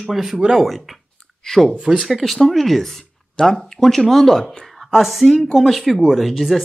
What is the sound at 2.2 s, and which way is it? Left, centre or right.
Speech, centre.